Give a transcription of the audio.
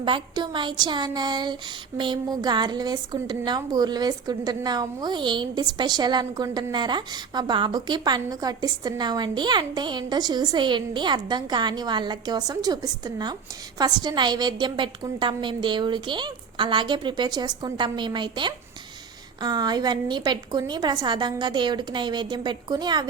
Back to my channel. మేము గారెలు వేసుకుంటున్నాం, బూరెలు వేసుకుంటున్నాము. ఏంటి స్పెషల్ అనుకుంటున్నారా? మా బాబుకి పన్ను కట్టిస్తున్నామండి. అంటే ఏంటో చూసేయండి, అర్థం కాని వాళ్ళ కోసం చూపిస్తున్నాం. ఫస్ట్ నైవేద్యం పెట్టుకుంటాం మేము దేవుడికి, అలాగే ప్రిపేర్ చేసుకుంటాం మేమైతే. ఇవన్నీ పెట్టుకుని ప్రసాదంగా దేవుడికి నైవేద్యం పెట్టుకుని అవి.